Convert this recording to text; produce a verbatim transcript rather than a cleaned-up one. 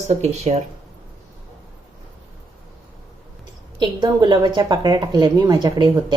केशर, एक दोन गुलाबाच्या पाकळ्या टाकल्या मी, माझ्याकडे होत्या.